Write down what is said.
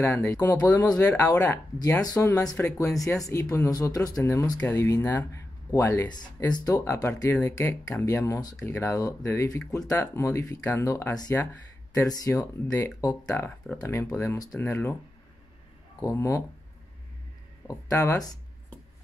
Grande. Como podemos ver, ahora ya son más frecuencias y pues nosotros tenemos que adivinar cuál es. Esto a partir de que cambiamos el grado de dificultad modificando hacia tercio de octava, pero también podemos tenerlo como octavas.